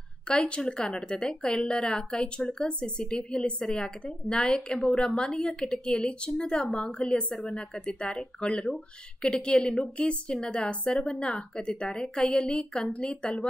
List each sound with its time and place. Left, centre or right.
0.3 s a woman's voice: left